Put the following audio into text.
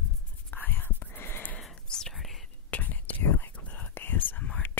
I started trying to do like little ASMR.